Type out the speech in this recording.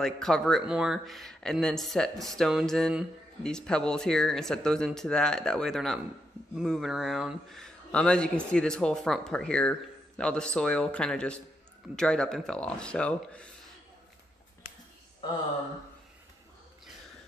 Like cover it more and then set the stones in, these pebbles here, and set those into that. That way they're not moving around. As you can see, this whole front part here, all the soil kind of just dried up and fell off. So,